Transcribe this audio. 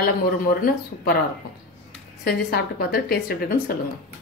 நல்லா மொறு மொறுன்னு சூப்பராக இருக்கும். செஞ்சு சாப்பிட்டு பார்த்துட்டு டேஸ்ட் எப்படி இருக்குன்னு சொல்லுங்கள்.